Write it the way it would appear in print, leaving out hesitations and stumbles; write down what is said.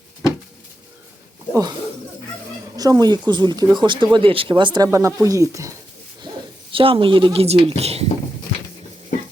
О, що, мої козульки, ви хочете водички, вас треба напоїти. Що, мої регідюльки?